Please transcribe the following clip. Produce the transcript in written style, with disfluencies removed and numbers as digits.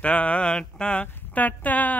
Ta ta ta.